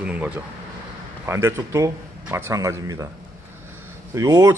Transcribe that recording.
주는 거죠. 반대쪽도 마찬가지입니다. 요